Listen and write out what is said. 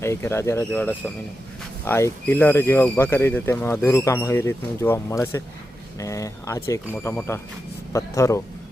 એક રાજા રજવાડા સમયનું આ એક પિલર જેવા ઊભા કરી દે, તેમાં અધૂરું કામ હોય એ રીતનું જોવા મળે છે. ને આ છે એક મોટા મોટા પથ્થરો.